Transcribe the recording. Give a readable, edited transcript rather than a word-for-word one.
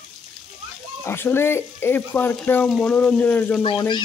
আসলে এই পার্কটা মনোরঞ্জনের জন্য অনেক।